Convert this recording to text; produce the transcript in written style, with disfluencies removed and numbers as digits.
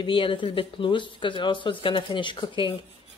Be a little bit loose because also it's gonna finish cooking.